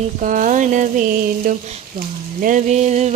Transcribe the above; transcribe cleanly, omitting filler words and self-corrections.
காண வேண்டும் வானவில்.